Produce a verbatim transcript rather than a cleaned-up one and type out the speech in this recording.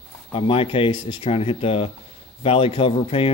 In my case, it's trying to hit the valley cover pan.